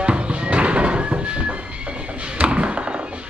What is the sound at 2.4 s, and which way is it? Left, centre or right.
Music, right.